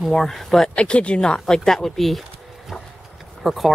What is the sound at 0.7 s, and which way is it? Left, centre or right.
Speech, left.